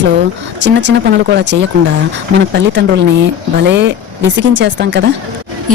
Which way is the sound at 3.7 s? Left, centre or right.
Centre.